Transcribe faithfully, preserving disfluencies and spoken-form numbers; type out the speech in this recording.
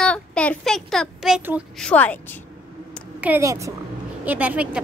Perfectă pentru șoareci. Credeți-mă, e perfectă.